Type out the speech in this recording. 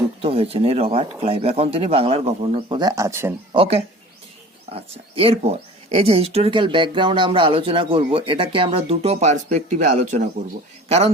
নিযুক্ত হয়েছেন এই রবার্ট ক্লাইভ। এখন তিনি বাংলার গভর্নর পদে আছেন। ওকে, আচ্ছা, এরপর এই যে হিস্টোরিক্যাল ব্যাকগ্রাউন্ড আমরা আলোচনা করব, এটাকে আমরা দুটো পার্সপেক্টিভে আলোচনা করব। কারণ